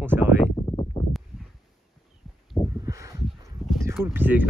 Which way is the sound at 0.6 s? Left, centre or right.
Centre.